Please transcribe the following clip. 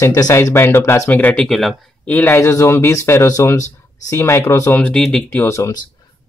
Synthesized by endoplasmic reticulum. A. Lysosome, B. Spherosomes, C. Microsomes, D. Dictyosomes.